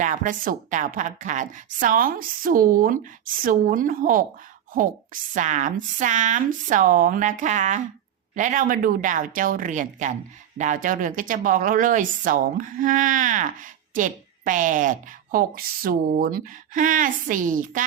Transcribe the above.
ดาวพระศุกร์ดาวพระอังคาร20 06 63 32 นะคะ และเรามาดูดาวเจ้าเรือนกัน ดาวเจ้าเรือนก็จะบอกเราเลย 25 78 60 54